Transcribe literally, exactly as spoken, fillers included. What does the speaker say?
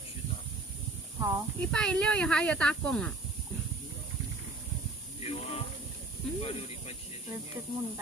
好。礼拜六也还有打工啊？有啊，礼拜六、礼拜天。 Lipstick mo.